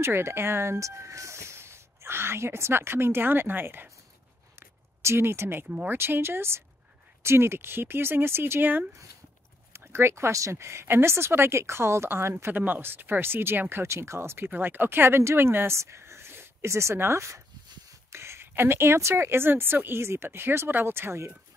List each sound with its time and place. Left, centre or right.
0.0 s speech: right
4.6 s a sound: right
5.7 s speech: right
5.9 s speech: right
9.7 s speech: right
12.5 s speech: right